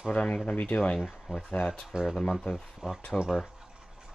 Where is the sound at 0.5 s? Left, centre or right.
Left.